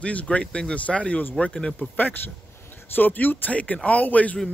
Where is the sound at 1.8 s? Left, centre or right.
Left.